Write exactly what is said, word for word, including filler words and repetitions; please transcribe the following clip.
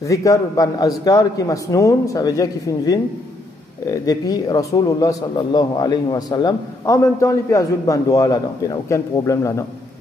Zikr, ban azkar qui masnoun, ça veut dire qui fin vin depuis Rasulullah sallallahu alayhi wa sallam. En même temps, il peut ajouter ban doua là-dedans, il n'y a aucun problème là-dedans.